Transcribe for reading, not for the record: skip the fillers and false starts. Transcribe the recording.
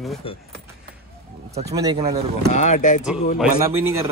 सच में देखना तेरे को। हाँ, अटैची खोल। मना भी नहीं कर।